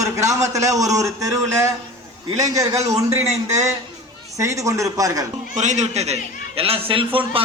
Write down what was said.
ஒரு கிராமத்துல ஒரு ஒரு தெருவில் இளைஞர்கள் ஒன்றிணைந்து செய்து கொண்டிருப்பார்கள். குறைந்து விட்டது. எல்லாம் செல்போன்.